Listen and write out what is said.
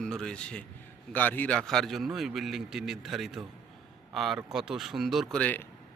রয়েছে। গাড়ি রাখার জন্য এই বিল্ডিংটি নির্ধারিত। আর কত সুন্দর করে।